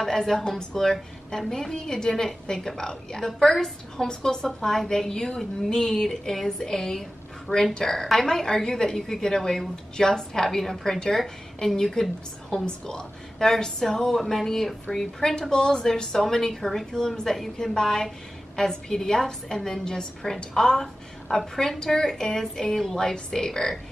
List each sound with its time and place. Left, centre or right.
0.0 s a woman's voice: centre
14.0 s a woman's voice: centre